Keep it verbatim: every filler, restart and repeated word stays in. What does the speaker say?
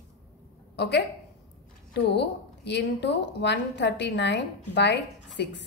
Okay, two into one thirty nine by six.